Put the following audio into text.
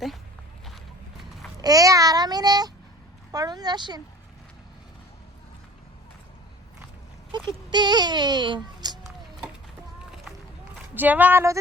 ए, आरामीने, पडून जाशील. हे किती जेव्हा आलो होते.